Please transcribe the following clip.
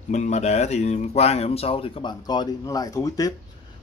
Mình mà để thì qua ngày hôm sau thì các bạn coi đi, nó lại thúi tiếp.